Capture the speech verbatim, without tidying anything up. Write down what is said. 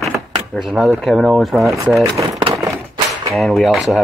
There's another Kevin Owens run-up set. And we also have